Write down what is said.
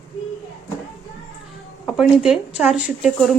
आपण इथे 4 शिट्टे करून.